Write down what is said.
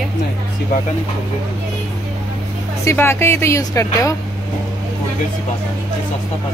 नहीं, सिबाका नहीं, कोलगेट। सिबाका ही तो यूज़ करते हो? कोलगेट सिबाका ये सस्ता।